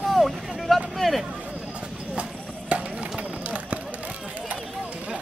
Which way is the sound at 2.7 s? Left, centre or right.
Right.